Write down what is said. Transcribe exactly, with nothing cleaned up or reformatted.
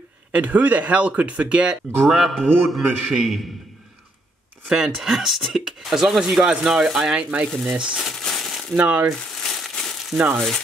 And who the hell could forget Grab Wood Machine. Fantastic. As long as you guys know I ain't making this. No. No.